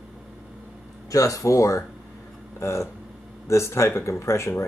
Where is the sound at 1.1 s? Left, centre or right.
Left.